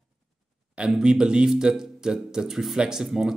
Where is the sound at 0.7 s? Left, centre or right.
Centre.